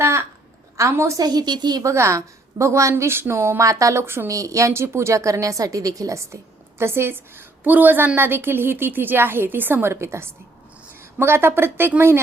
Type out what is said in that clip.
अमावस्या ही तिथी बघा भगवान विष्णू, माता लक्ष्मी यांची पूजा करण्यासाठी देखील असते. तसेच पूर्वजांना देखील ही तिथी जी आहे ती समर्पित असते. मग आता प्रत्येक महिन्यात.